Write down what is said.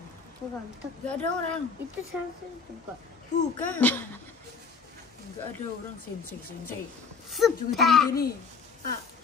Bukan. Gak ada orang. Itu sensei juga. Bukan. Gak ada orang sensei sensei. Juga gini. Ah.